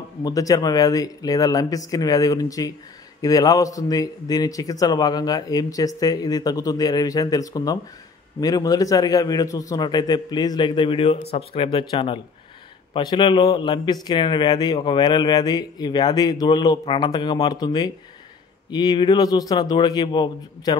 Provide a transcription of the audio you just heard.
ముద్ద చర్మ వ్యాధి లేదా లంపి స్కిన్ వ్యాధి గురించి, ఇది ఎలా వస్తుంది, దీని చికిత్సలో భాగంగా ఏం చేస్తే ఇది తగ్గుతుంది అనే విషయాన్ని తెలుసుకుందాం. మీరు మొదటిసారిగా వీడియో చూస్తున్నట్లయితే please like the video, subscribe the channel. పశువులలో lumpy skin అనే వ్యాధి ఒక వైరల్ వ్యాధి. ఈ వ్యాధి దూడల్లో ప్రాణాంతకంగా మారుతుంది. ఈ వీడియోలో చూస్తున్న దూడకి చర్మ